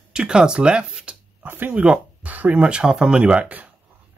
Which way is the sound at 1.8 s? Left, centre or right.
Right.